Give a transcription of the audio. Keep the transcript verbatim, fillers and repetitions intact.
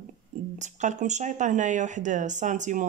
تبقى لكم شايطه هنايا واحد سنتيم.